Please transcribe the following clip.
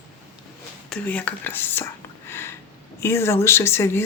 Диви, яка краса. І залишився.